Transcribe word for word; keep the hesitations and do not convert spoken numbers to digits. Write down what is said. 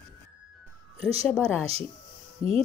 ವೃಷಭ ರಾಶಿ. ಈ.